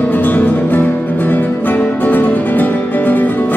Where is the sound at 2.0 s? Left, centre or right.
Left.